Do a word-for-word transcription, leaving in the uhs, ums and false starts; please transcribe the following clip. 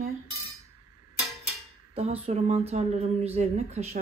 Daha sonra mantarlarımın üzerine kaşar.